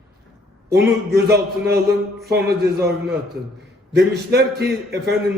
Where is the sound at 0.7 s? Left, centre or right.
Right.